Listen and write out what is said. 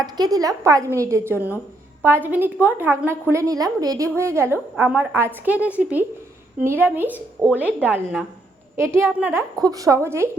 আটকে দিলাম 5 মিনিটের জন্য। 5 মিনিট পর ঢাকনা খুলে নিলাম। রেডি হয়ে গেল আমার আজকের রেসিপি নিরামিষ ওলের ডালনা। এটি আপনারা খুব সহজেই